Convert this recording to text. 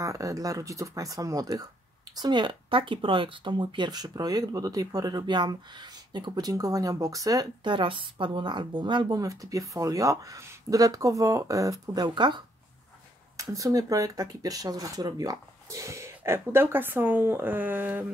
Dla rodziców Państwa młodych. W sumie taki projekt to mój pierwszy projekt, bo do tej pory robiłam jako podziękowania boksy. Teraz spadło na albumy, albumy w typie folio, dodatkowo w pudełkach. W sumie projekt taki pierwszy raz w życiu robiłam. Pudełka są